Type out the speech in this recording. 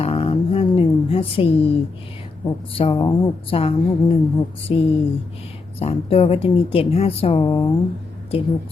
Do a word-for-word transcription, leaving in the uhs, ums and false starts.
ามห้าหนึ่งห้าสี่ หกสองหกสามหกหนึ่งหกสี่ สามตัวก็จะมีเจ็ดห้าสองเจ็ดหก